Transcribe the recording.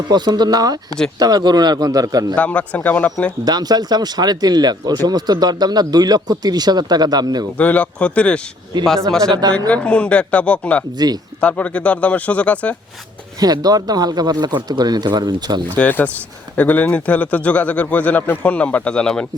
পছন্দ না হয় তো আমার গরু নেওয়ার কোনো দরকার নাই। দাম রাখছেন কেমন আপনি? দাম চাইছে আমি 3.5 লাখ, ওই সমস্ত দরদাম না, 2,30,000 টাকা দাম নেব। 2,30,000, 5 মাসের প্রেগনেন্ট, মুন্ডে একটা বকনা। জি। তারপরে কি দরদামের সুযোগ আছে? হ্যাঁ, দরদাম হালকা পাতলা করতে করে নিতে পারবেন ইনশাল্লাহ। এটা এগুলো নিতে হলে তো যোগাযোগের প্রয়োজন, আপনি ফোন নাম্বারটা জানাবেন।